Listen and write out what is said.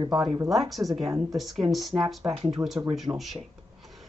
Your body relaxes again, the skin snaps back into its original shape.